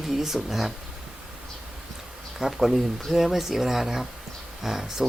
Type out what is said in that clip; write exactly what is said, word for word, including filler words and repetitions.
ดีที่สุดนะครับ ครับก่อนอื่นเพื่อไม่เสียเวลานะครับ อ่า